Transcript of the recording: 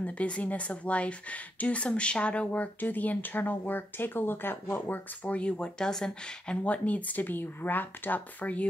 The busyness of life. Do some shadow work, do the internal work, take a look at what works for you, what doesn't, and what needs to be wrapped up for you.